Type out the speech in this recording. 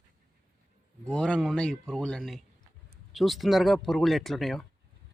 ఘోరంగా ఉన్నాయి ఈ పురుగులన్నీ. చూస్తున్నారుగా పురుగులు ఎట్లున్నాయో.